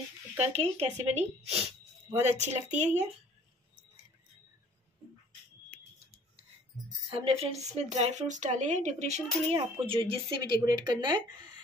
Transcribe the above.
करके कैसी बनी, बहुत अच्छी लगती है ये। हमने फ्रेंड्स इसमें ड्राई फ्रूट्स डाले हैं डेकोरेशन के लिए, आपको जो जिससे भी डेकोरेट करना है।